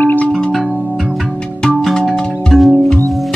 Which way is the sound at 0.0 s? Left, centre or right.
Left.